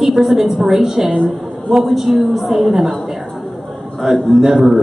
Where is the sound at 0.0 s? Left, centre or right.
Centre.